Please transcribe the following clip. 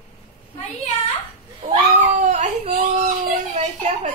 অ' আহি গ'ল। মাইকিয়া।